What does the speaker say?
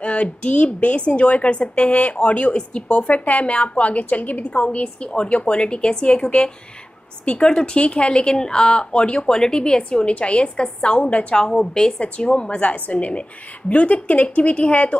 Deep base enjoy कर सकते हैं। ऑडियो इसकी परफेक्ट है। मैं आपको आगे चल के भी दिखाऊंगी इसकी ऑडियो क्वालिटी कैसी है, क्योंकि स्पीकर तो ठीक है लेकिन ऑडियो क्वालिटी भी ऐसी होनी चाहिए, इसका साउंड अच्छा हो, बेस अच्छी हो, मज़ा आए सुनने में। ब्लूटूथ कनेक्टिविटी है तो।